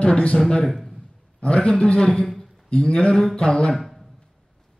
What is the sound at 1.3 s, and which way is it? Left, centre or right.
A man's voice, left.